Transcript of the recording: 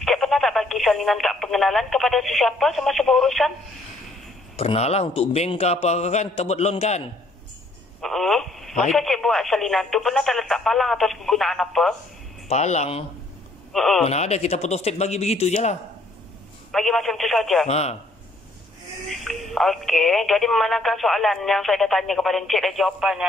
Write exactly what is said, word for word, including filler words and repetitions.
Cik pernah tak bagi salinan kad pengenalan kepada sesiapa semasa berurusan? Pernah lah, untuk bank ke apa kan, kita buat loan kan. Mm-hmm. Masa cik buat salinan tu, pernah tak letak palang atas kegunaan apa? Palang? Mm-mm. Mana ada, kita photostat bagi begitu je lah. Bagi macam tu saja? Ha. Okey, jadi memandangkan soalan yang saya dah tanya kepada Encik dan jawapannya.